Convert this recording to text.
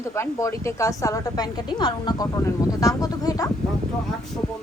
পারেন। বডিতে কাজ, সালোয়ারটা প্যান্ট কাটিং আর ওড়না কটনের মধ্যে। দাম কত ভাই এটা? মাত্র 850।